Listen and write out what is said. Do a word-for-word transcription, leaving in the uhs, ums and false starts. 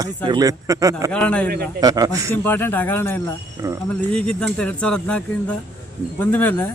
ಇರಲಿ. ಒಂದು ಹಗರಣ ಇಲ್ಲ. ಫಸ್ಟ್ ಇಂಪಾರ್ಟೆಂಟ್ ಹಗರಣ ಇಲ್ಲ. ಆಮೇಲೆ ಈಗಿದ್ದಂತ ಎರಡ್ ಸಾವಿರದ ಹದಿನಾಲ್ಕರಿಂದ ಬಂದ ಮೇಲೆ.